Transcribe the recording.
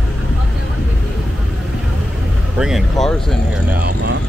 Bringing cars in here now, huh?